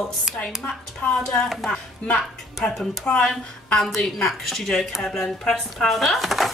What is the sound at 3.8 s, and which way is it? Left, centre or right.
Speech, centre.